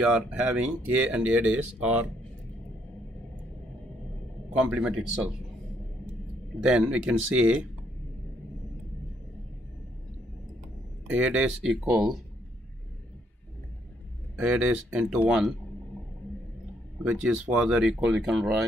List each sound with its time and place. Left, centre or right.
0.0 s speech: right
0.6 s speech: right
4.6 s speech: right
6.6 s speech: centre
11.1 s speech: right
11.9 s speech: centre
14.3 s speech: right
17.0 s speech: right